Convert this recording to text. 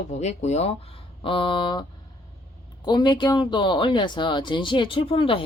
보겠고요. 꽃맥경도 올려서 전시회 출품도.